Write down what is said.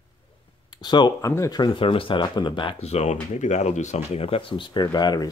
So I'm going to turn the thermostat up in the back zone. Maybe that'll do something. I've got some spare batteries.